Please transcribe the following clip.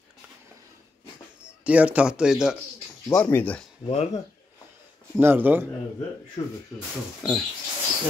Diğer tahtayı da var mıydı? Var da. Nerede o? Nerede? Şurada, şurada. Tamam. Evet.